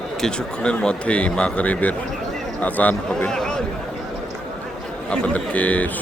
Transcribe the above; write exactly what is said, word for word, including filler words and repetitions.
কিছুক্ষণের মধ্যেই মাগরিবের আজান হবে। আপনাদেরকে।